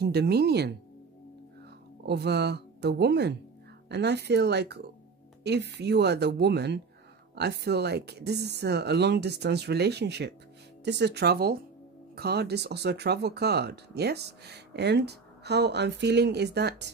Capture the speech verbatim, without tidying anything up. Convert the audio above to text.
Dominion over the woman. And I feel like if you are the woman, I feel like this is a, a long distance relationship. This is a travel card. This is also a travel card. Yes. And how I'm feeling is that